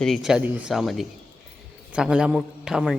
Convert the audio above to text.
रात्रीच्या दिवसामध्ये चांगला मोठा.